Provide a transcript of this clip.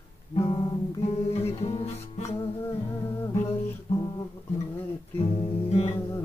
Don't be discouraged, oh dear.